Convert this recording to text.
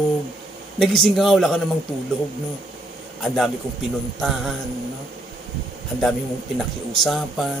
Nagising ka nga, wala ka namang tulog, no? Ang dami kong pinuntahan, no? Ang dami mong pinakiusapan.